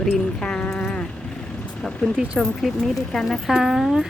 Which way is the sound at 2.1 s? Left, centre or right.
Right.